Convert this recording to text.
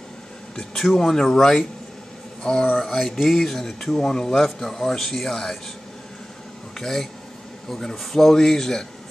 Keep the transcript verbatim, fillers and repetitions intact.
The two on the right are I Ds and the two on the left are R C Is. Okay, we're gonna flow these at